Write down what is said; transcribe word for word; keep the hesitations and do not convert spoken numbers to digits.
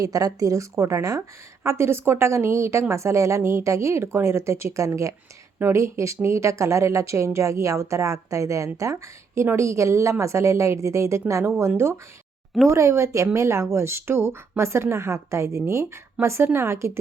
ಈ ಥರ ತಿರುಗಿಸ್ಕೊಡೋಣ. ಆ ತಿರುಗಿಸ್ಕೊಟ್ಟಾಗ ನೀಟಾಗಿ ಮಸಾಲೆ ಎಲ್ಲ ನೀಟಾಗಿ ಹಿಡ್ಕೊಂಡಿರುತ್ತೆ ಚಿಕನ್ಗೆ. ನೋಡಿ ಎಷ್ಟು ನೀಟಾಗಿ ಕಲರೆಲ್ಲ ಚೇಂಜ್ ಆಗಿ ಯಾವ ಥರ ಆಗ್ತಾಯಿದೆ ಅಂತ. ಈ ನೋಡಿ ಈಗೆಲ್ಲ ಮಸಾಲೆ ಎಲ್ಲ ಹಿಡ್ದಿದೆ. ಇದಕ್ಕೆ ನಾನು ಒಂದು ನೂರೈವತ್ತು ಎಮ್ ಎಲ್ ಆಗುವಷ್ಟು ಮೊಸರನ್ನ ಹಾಕ್ತಾಯಿದ್ದೀನಿ. ಮೊಸರನ್ನ ಹಾಕಿ.